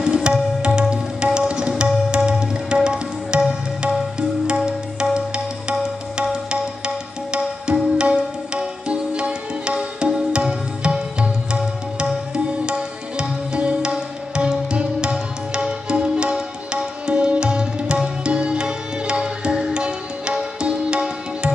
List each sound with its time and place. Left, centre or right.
0.0 s tabla: centre
2.0 s music: centre
4.5 s music: centre
7.2 s music: centre